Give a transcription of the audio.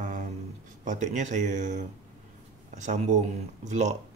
Sepatutnya saya sambung vlog.